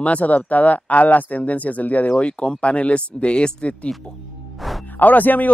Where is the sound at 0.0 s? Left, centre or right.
Left.